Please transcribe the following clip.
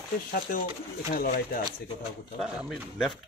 সাথেও এখানে লড়াইটা আছে কোথাও কোথাও। আমি লেফট।